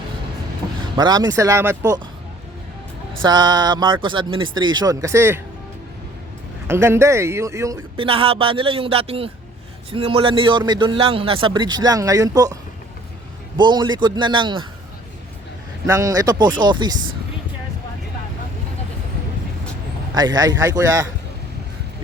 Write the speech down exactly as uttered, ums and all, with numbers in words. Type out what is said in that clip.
Maraming salamat po sa Marcos administration kasi ang ganda eh, yung, yung pinahaba nila, yung dating sinimulan ni Yorme doon lang, nasa bridge lang. Ngayon po, buong likod na ng ng ito, post office. Ay, hi, hi kuya.